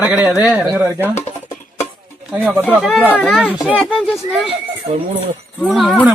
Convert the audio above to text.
கிடையாது இறங்குற வரைக்கும். 10 ரூபா 10 ரூபா. எத்தனை ஜூஸ்ண்ணே? ஒரு மூணு. மூணு. மூணு.